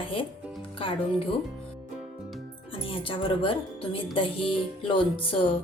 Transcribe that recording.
आहे, काढून घेऊ. आणि ह्याच्याबरोबर तुम्ही दही, लोणचं.